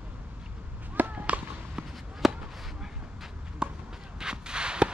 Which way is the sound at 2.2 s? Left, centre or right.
Centre.